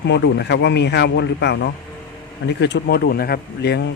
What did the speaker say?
โมดูลนะครับว่ามี 5 โวลต์หรือเปล่าเนาะ อันนี้คือชุดโมดูลนะครับ เลี้ยง